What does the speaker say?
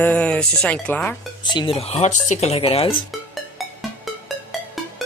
Ze zijn klaar. Zien er hartstikke lekker uit.